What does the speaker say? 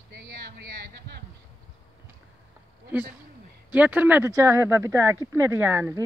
Yağmur yağdı kalmış. Hiç getirmedi Cahiba, bir daha gitmedi yani.